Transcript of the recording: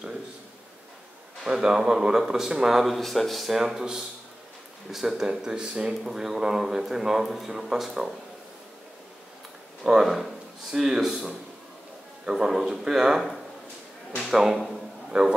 3, vai dar um valor aproximado de 775,99 kPa. Ora, se isso é o valor de PA, então é o